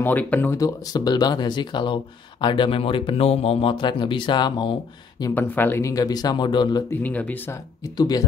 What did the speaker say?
Memori penuh itu sebel banget gak sih kalau ada memori penuh, mau motret nggak bisa, mau nyimpen file ini nggak bisa, mau download ini nggak bisa. Itu biasa.